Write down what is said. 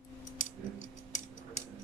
(no speech)